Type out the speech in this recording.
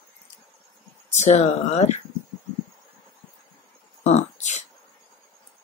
4, 5।